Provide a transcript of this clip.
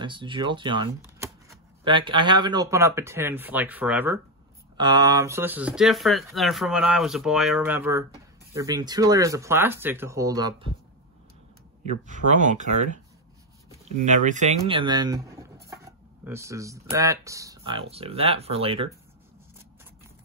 Nice Jolteon. Back, I haven't opened up a tin in like forever. So this is different than from when I was a boy. I remember there being two layers of plastic to hold up your promo card and everything. And then this is that. I will save that for later.